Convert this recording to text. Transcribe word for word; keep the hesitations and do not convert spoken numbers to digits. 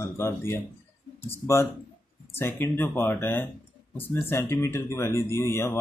हल कर दिया। उसके बाद सेकंड जो पार्ट है उसमें सेंटीमीटर की वैल्यू दी हुई है।